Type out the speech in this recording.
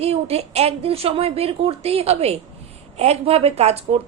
উঠে একদিন সময় বের করতেই হবে। একভাবে কাজ করতে।